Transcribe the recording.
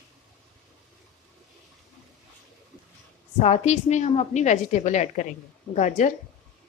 साथ ही इसमें हम अपनी वेजिटेबल ऐड करेंगे, गाजर।